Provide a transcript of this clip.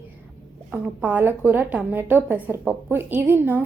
పాలకూర, టమాటో, పెసరపప్పు. ఇది నా.